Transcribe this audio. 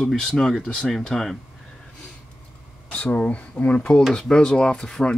Will be snug at the same time. So I'm going to pull this bezel off the front.